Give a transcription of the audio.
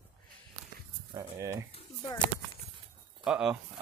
Hey. Bird. Uh-oh.